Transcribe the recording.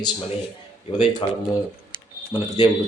ఈ ఉదయకాలము మనకు దేవుడు.